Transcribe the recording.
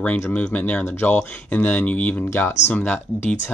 Range of movement there in the jaw, and then you even got some of that detail.